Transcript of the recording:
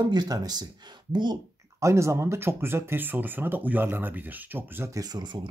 Bir tanesi. Bu aynı zamanda çok güzel test sorusuna da uyarlanabilir. Çok güzel test sorusu olur.